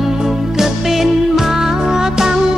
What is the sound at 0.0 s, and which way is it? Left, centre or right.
Music, centre.